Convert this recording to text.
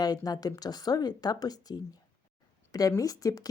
На тимчасові та постійні. Прямі стібки.